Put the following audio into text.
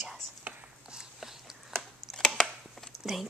Yes. Thank.